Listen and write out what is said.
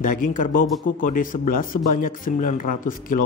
Daging kerbau beku kode 11 sebanyak 900 kg.